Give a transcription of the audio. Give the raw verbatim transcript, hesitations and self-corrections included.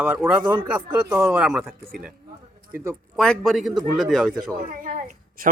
আবার ওরা যখন কাজ করে তখন আবার আমরা থাকতেছি না, কিন্তু কয়েকবারই কিন্তু ঘুরলে দেওয়া হয়েছে সবাই।